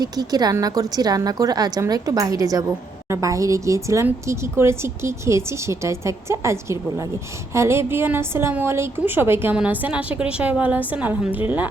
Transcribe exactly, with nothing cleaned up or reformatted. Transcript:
কি কি রান্না করেছি, রান্না করে আজ আমরা একটু বাইরে যাব। আমরা বাইরে গিয়েছিলাম, কি কি করেছি, কি খেয়েছি সেটাই থাকছে আজকের ব্লগে। হ্যালো এভরিওয়ান, আসসালামু আলাইকুম। সবাই কেমন আছেন? আশা করি সবাই ভালো আছেন। আলহামদুলিল্লাহ।